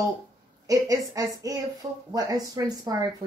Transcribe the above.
It is as if what has transpired for